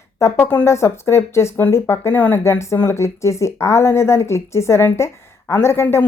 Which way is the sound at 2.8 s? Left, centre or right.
Left.